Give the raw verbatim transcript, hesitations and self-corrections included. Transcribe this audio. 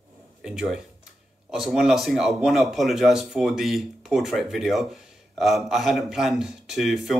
Enjoy. Also, one last thing, I want to apologize for the portrait video. Um, I hadn't planned to film.